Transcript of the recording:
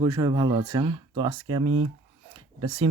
করি সবাই ভালো আছেন। তো আজকে আমি একটা সিম